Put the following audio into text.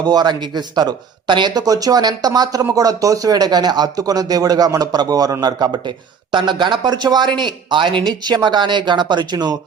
ప్రభువారు అంగీకరిస్తారు. తన ఎద్దుకు వచ్చేవారిని ఎంత మాత్రము కూడా తోసివేయడగానే హత్తుకున్న దేవుడుగా మన ప్రభువారు ఉన్నారు. కాబట్టి తన గణపరచు వారిని ఆయన నిత్యముగానే గణపరచును.